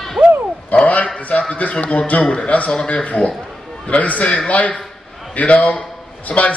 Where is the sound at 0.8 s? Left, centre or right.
Left.